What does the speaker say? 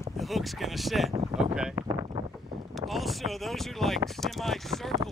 The hook's gonna set. Okay. Also, those are like semicircle.